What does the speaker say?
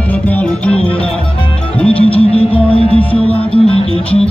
Pra loucura. Cuide de quem corre do seu lado e quem te